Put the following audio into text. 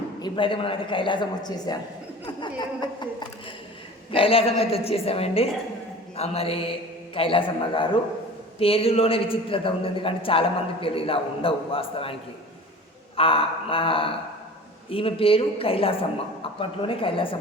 ఇప్పుడైతే మనం అయితే కైలాసం వచ్చేసాం. కైలాసం అయితే వచ్చేసామండి. మరి కైలాసమ్మ గారు పేరులోనే విచిత్రత ఉంది, ఎందుకంటే చాలామంది పేర్లు ఇలా ఉండవు వాస్తవానికి. మా ఈమె పేరు కైలాసమ్మ, అప్పట్లోనే కైలాసమ్మ.